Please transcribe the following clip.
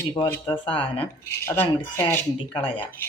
പോലത്തെ സാധനം അതങ്ങോട്ട് ചിരണ്ടി കളയാം.